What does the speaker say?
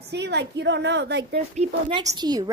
See, like, you don't know, like, there's people next to you.